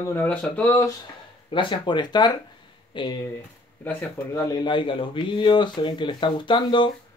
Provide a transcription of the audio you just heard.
Un abrazo a todos, gracias por estar, gracias por darle like a los vídeos, se ven que les está gustando.